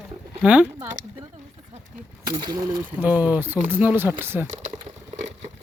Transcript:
হ্যাঁ, ও চলতেছে না বলে ছাড়তেছে।